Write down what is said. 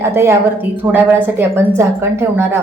आता यावरती थोड्या वेळासाठी आपण झाकण ठेवणार आहोत.